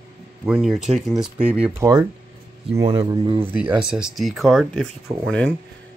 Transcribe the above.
When you're taking this baby apart, you want to remove the SSD card if you put one in.